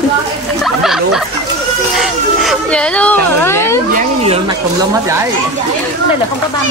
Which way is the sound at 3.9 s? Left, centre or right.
Centre.